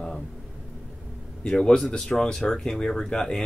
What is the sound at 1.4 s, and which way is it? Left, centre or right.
Speech, centre.